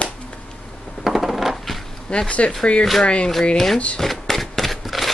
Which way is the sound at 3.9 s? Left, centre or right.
Centre.